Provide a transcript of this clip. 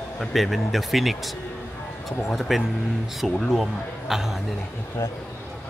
มันเปลี่ยนเป็น The Phoenix เขาบอกว่าจะเป็นศูนย์รวมอาหารเนี่ยนะ